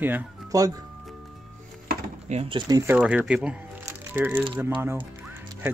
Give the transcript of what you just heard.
Yeah, plug. Yeah, just being thorough here, people. Here is the mono.